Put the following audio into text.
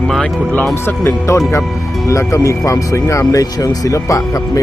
ไม้ขุดล้อมสักหนึ่งต้นครับ แล้วก็มีความสวยงามในเชิงศิลปะครับไม่